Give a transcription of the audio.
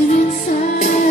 Inside.